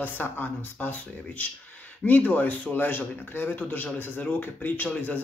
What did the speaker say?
Sa Anom Spasojević. Njih dvoje su ležali na krevetu, držali se za ruke, pričali,